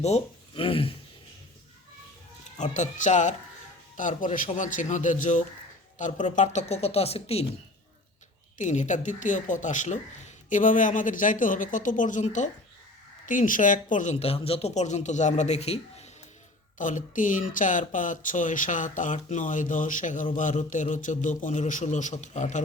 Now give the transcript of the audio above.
অর্থাৎ 4, তারপরে সমান চিহ্ন দিয়ে যোগ, তারপরে পার্থক্য কত আছে? 3, 3, এটা দ্বিতীয় পদ আসলো। এভাবে আমাদের যাইতে হবে কত পর্যন্ত? 301 পর্যন্ত। এখন যত পর্যন্ত যা আমরা দেখি, তাহলে 3, 4, 5, 6, 7, 8, 9, 10, 11, 12, 13, 14, 15, 16, 17, 18।